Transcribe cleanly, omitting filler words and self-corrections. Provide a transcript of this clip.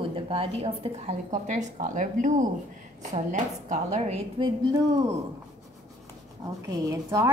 The body of the helicopter is color blue. So let's color it with blue. Okay, a dark.